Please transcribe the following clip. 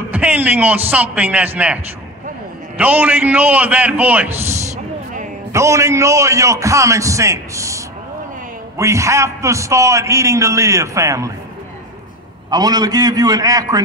Depending on something that's natural. Don't ignore that voice. Don't ignore your common sense. We have to start eating to live, family. I want to give you an acronym.